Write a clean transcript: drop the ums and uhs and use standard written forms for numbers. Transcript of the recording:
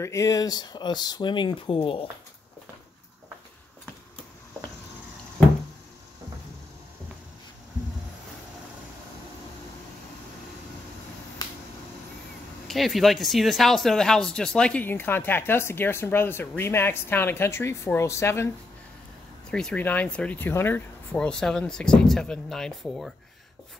There is a swimming pool. Okay, if you'd like to see this house and other houses just like it, you can contact us, the Garrison Brothers at RE/MAX Town and Country, 407-339-3200, 407-687-94.